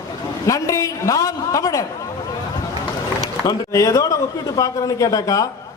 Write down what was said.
நன்றி. நாம் தமிழர். நன்றி. எதோட ஒப்பிட்டு பார்க்கறேன்னு கேட்டாக்கா,